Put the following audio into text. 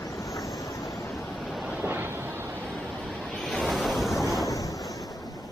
(no speech)